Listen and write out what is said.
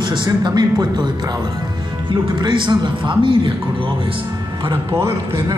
60.000 puestos de trabajo. Y lo que precisan las familias cordobesas para poder tener.